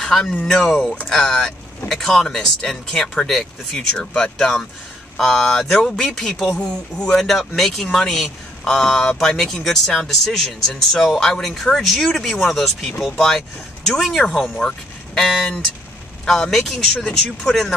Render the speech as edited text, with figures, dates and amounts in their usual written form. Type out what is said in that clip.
I'm no economist and can't predict the future, but there will be people who end up making money by making good sound decisions. And so I would encourage you to be one of those people by doing your homework and making sure that you put in the